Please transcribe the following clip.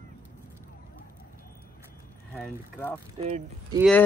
Handcrafted. ये।